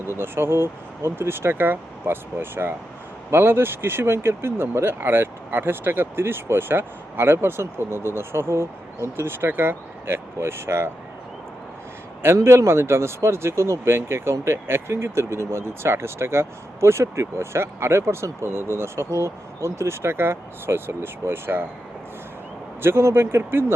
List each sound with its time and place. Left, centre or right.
0.2 s speech: right
12.2 s speech: right
22.8 s speech: right